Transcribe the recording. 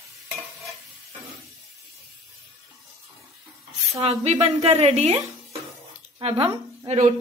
साग भी बनकर रेडी है। अब हम रोटी।